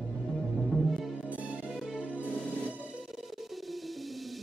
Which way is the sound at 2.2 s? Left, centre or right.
Centre.